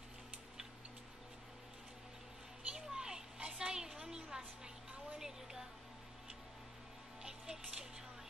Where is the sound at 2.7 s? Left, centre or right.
Centre.